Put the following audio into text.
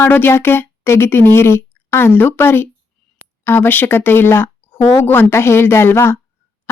ಮಾಡೋದ್ಯಾಕೆ, ತೆಗಿತೀನಿ ಇರಿ ಅಂದ್ಲು ಪರಿ. ಅವಶ್ಯಕತೆ ಇಲ್ಲ, ಹೋಗು ಅಂತ ಹೇಳ್ದೆ ಅಲ್ವಾ?